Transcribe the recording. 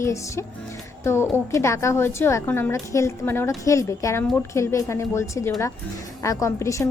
এসছে। তো ওকে ডাকা হয়েছে। ও এখন আমরা মানে ওরা খেলবে, ক্যারাম বোর্ড খেলবে। এখানে বলছে যে ওরা কম্পিটিশন।